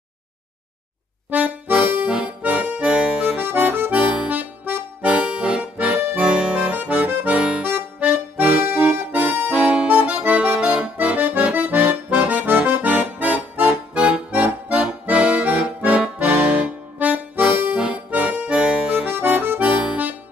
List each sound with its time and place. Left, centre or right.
1.3 s accordion: right
2.0 s accordion: right
3.4 s accordion: right
3.9 s accordion: right
4.3 s music: right
5.0 s accordion: right
6.8 s accordion: right
9.6 s accordion: right
17.7 s accordion: right
19.0 s accordion: right